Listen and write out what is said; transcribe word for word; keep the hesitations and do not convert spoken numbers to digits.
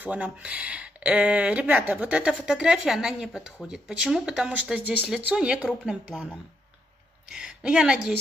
Э, ребята, вот эта фотография, она не подходит. Почему? Потому что здесь лицо не крупным планом. Но я надеюсь,